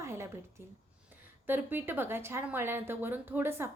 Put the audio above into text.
पाहायला भेटतील. तर पीठ बघा छान मळल्यानंतर वरून थोडंसं.